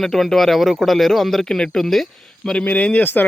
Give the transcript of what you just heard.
వారు ఎవరు కూడా లేరు, అందరికీ నెట్ ఉంది. మరి మీరు ఏం చేస్తారు?